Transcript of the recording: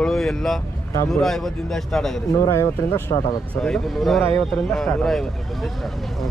ಎಲ್ಲ 150ರಿಂದ ಸ್ಟಾರ್ಟ್ ಆಗುತ್ತೆ. 150ರಿಂದ ಸ್ಟಾರ್ಟ್ ಆಗುತ್ತೆ ಸರ್. ಇದು 150ರಿಂದ ಸ್ಟಾರ್ಟ್. 150 ರೂಪಾಯಿಂದ ಸ್ಟಾರ್ಟ್.